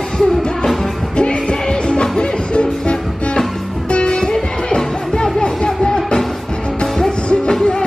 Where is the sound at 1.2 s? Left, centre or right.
Left.